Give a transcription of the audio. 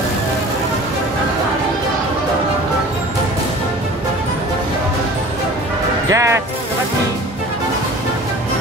Jess, look at me.